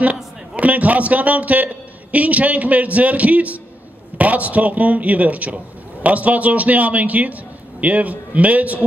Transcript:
Որ մենք հասկանանք, թե ինչ ենք մեր ձեռքից բաց թողնում ի վերջո։ Աստված օրհնի ամենքիդ եւ մեծ։